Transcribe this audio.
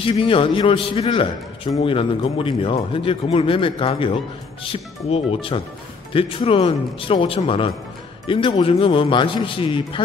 22년 1월 11일 날 준공이 났는 건물이며 현재 건물 매매 가격 19억 5천, 대출은 7억 5천만 원, 임대보증금은 만심시